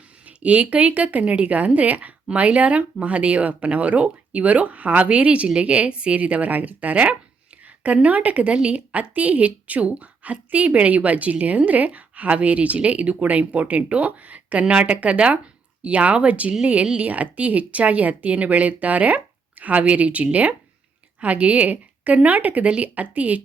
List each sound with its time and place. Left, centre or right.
0.3 s speech: right